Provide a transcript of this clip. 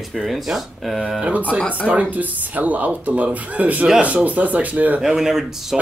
Experience. And I would say starting to sell out a lot of shows. That's actually Yeah, we never sold.